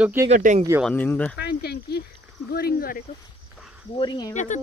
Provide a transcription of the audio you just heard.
यो के को ट्याङ्की हो भनिदिनु त? पानी ट्याङ्की बोरिङ गरेको। बोरिङ।